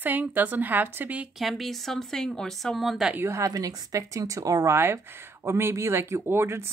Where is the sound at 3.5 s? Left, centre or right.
Right.